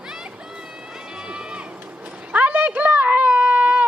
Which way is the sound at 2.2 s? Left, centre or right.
Right.